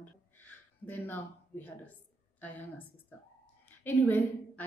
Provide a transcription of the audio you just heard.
Then now we had a younger sister. Anyway,